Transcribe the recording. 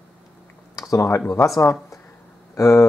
sondern halt nur Wasser.